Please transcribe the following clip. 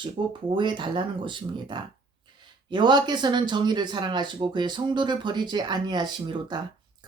보호해 달라는 것입니다. 여호와께서는 정의를 사랑하시고 그의 성도를 버리지 아니하심이로다.